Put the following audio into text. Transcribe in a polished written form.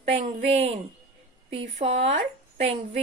Penguin. P for penguin.